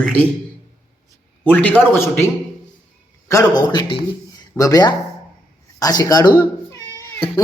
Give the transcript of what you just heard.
उलटी उलटी काढू का? शूटिंग काढू का उलटी? बब्या, अशी काढू.